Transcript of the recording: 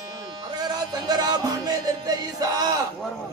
அரகரா சங்கரா பான்மை தரித்த ஈசா.